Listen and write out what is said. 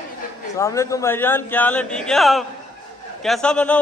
अस्सलाम वालेकुम भाईजान, क्या हाल है? ठीक है आप? कैसा बना?